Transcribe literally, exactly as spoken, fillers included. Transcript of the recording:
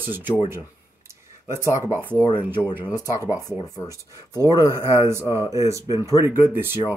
Georgia. Let's talk about Florida and Georgia. Let's talk about Florida first. Florida has uh, has been pretty good this year.